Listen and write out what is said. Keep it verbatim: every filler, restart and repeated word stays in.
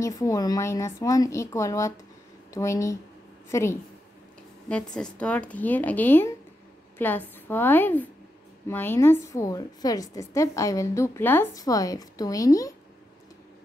Four minus one equal what? twenty-three. Let's start here again. Plus five minus four. First step I will do plus five, twenty.